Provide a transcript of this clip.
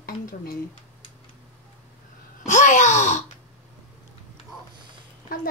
Enderman. Hiya!